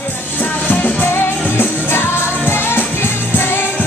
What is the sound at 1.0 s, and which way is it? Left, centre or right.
Music, left.